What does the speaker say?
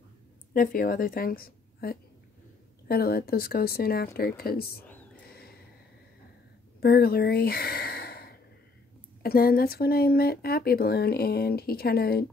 And a few other things, but I had to let those go soon after because burglary. And then that's when I met Happy Balloon, and he kind of